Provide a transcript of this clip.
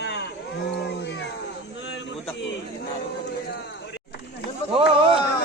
हो.